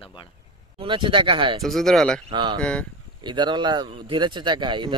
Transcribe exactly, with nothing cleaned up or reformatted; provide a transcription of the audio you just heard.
इतना बड़ा। मुन्ना चाचा का है। सबसे उधर वाला। हाँ, हाँ। इधर वाला धीरज चाचा का है इधर।